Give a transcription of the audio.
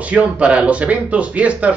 Opción para los eventos, fiestas.